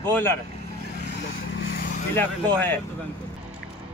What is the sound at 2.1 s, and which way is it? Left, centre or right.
Speech, centre.